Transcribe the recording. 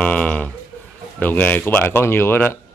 Đồ nghề của bà có nhiêu đó đó.